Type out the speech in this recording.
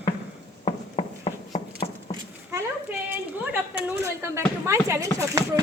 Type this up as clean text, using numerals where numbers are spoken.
Hello friend, good afternoon, welcome back to my channel Swapna.